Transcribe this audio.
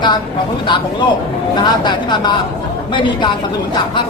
การของพุทธศาสนาของโลกนะฮะแต่ที่ผ่านมาไม่มีการสนับสนุนจากภาค